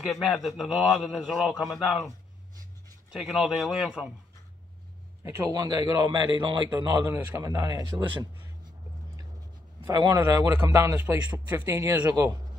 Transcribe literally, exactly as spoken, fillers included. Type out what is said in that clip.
Get mad that the Northerners are all coming down, taking all their land from them. I told one guy, got all mad, they don't like the Northerners coming down here. I said, listen, if I wanted, I would have come down this place fifteen years ago.